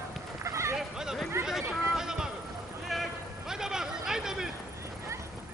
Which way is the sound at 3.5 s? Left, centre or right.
Centre.